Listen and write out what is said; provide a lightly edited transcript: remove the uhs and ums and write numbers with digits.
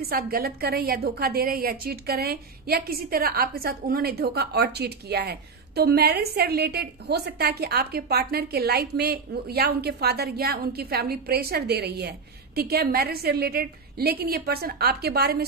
साथ गलत कर रहे हैं या धोखा दे रहे हैं या चीट कर रहे हैं या किसी तरह आपके साथ उन्होंने धोखा और चीट किया है। तो मैरिज से रिलेटेड हो सकता है कि आपके पार्टनर के लाइफ में या उनके फादर या उनकी फैमिली प्रेशर दे रही है, ठीक है, मैरिज से रिलेटेड। लेकिन ये पर्सन आपके बारे में